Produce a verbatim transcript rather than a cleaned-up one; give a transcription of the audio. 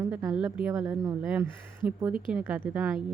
நல்லபடியாக வளரணும்ல, இப்போதைக்கு எனக்கு அதுதான்.